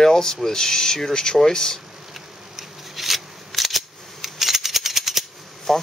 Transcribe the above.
Rails with Shooter's Choice.